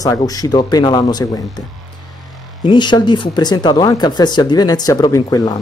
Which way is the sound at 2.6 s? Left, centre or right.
Centre.